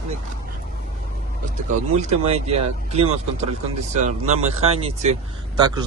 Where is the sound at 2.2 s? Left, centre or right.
Right.